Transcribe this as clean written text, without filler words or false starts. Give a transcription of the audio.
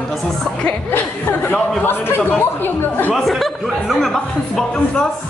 Das ist. Okay. Glaub mir, Vanille ist am besten. Geruch, Junge. Du hast Lunge, was kannst du überhaupt irgendwas?